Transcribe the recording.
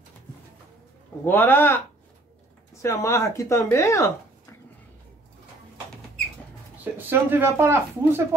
Agora você amarra aqui também, ó. Se não tiver parafuso, você pode.